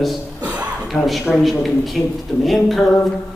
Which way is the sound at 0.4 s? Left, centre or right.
Centre.